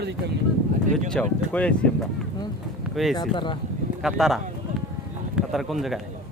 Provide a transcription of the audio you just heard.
বুঝছো, কই আইছি আমরা? কই আইছি? কাতারা। কাতারা। কাতার কোন জায়গায়?